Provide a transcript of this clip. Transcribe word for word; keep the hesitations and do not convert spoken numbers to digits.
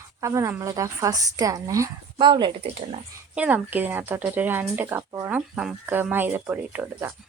അപ്പോൾ നമ്മളിതാ ഫസ്റ്റ് തന്നെ ബൗളെടുത്തിട്ടുണ്ട്. ഇനി നമുക്കിതിനകത്തോട്ടൊരു രണ്ട് കപ്പോളം നമുക്ക് മൈദപ്പൊടി ഇട്ട് കൊടുക്കാം.